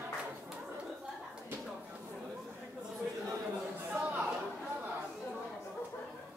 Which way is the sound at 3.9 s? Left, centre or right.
Centre.